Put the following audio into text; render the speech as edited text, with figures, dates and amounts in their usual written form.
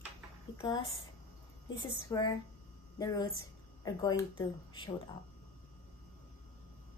Because this is where the roots are going to show up.